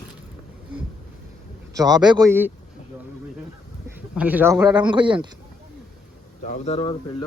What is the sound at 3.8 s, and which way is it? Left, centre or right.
Speech, centre.